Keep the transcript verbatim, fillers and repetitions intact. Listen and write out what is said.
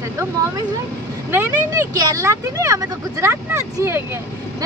તો mummy like, નહીં નહીં નહીં, કેરલાથી નહીં, અમે તો ગુજરાતના જ છીએ કે.